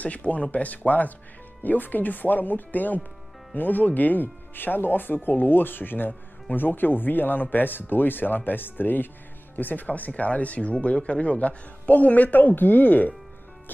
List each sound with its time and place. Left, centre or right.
0.0 s speech: left